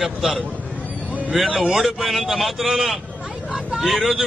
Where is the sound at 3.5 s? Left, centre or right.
Centre.